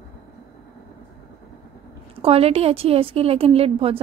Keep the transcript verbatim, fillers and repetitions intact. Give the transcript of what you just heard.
Quality अच्छी है इसकी, लेकिन लिड बहुत।